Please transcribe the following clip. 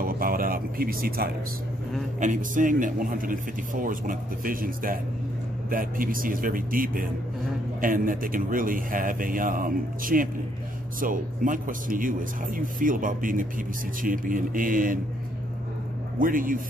About PBC titles, and he was saying that 154 is one of the divisions that PBC is very deep in, and that they can really have a champion. So my question to you is, how do you feel about being a PBC champion, and where do you